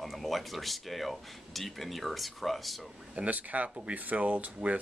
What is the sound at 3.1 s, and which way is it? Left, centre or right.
Speech, right.